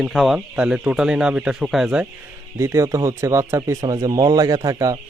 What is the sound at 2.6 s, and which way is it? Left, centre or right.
Speech, right.